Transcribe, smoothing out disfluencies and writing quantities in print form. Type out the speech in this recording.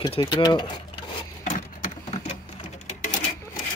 Can take it out.